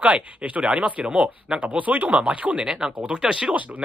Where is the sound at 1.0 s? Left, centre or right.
Right.